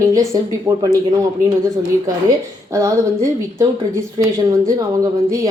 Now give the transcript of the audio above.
நீங்களே self report பண்ணிக்கணும் அப்படின்னு வந்து சொல்லியிருக்காரு. அதாவது வந்து வித்தவுட் ரெஜிஸ்ட்ரேஷன் வந்து அவங்க வந்து.